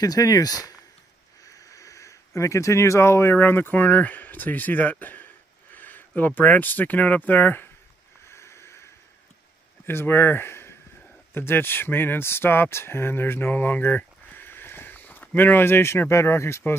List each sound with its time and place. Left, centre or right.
0.0 s speech: left
1.4 s speech: left
8.3 s a sound: left
9.8 s speech: left